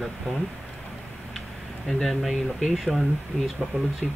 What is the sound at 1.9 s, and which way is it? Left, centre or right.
Speech, centre.